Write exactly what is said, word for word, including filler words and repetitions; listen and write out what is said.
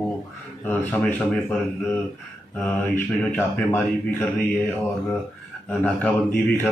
वो समय समय पर इसमें जो छापेमारी भी कर रही है और नाकाबंदी भी कर।